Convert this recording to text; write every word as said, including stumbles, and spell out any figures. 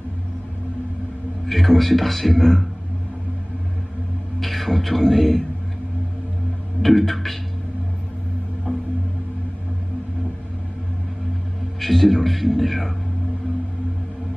J'ai commencé par ses mains qui font tourner deux toupies. J'étais dans le film déjà.